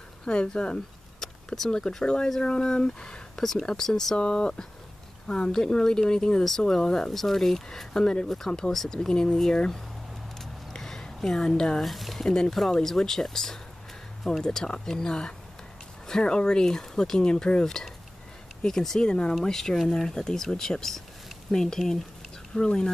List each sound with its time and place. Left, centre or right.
0.2 s speech: left
1.2 s speech: centre
4.2 s speech: left
7.1 s speech: centre
10.4 s a sound: centre
11.1 s speech: centre
11.8 s speech: centre
12.3 s speech: centre
22.5 s speech: centre